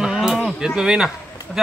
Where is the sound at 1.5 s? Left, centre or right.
Centre.